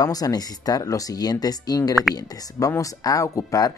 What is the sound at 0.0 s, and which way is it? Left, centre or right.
Speech, left.